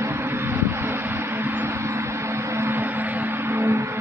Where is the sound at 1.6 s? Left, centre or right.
Right.